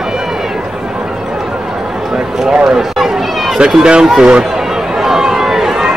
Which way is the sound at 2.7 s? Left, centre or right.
Centre.